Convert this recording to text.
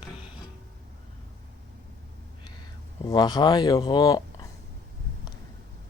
Вага його.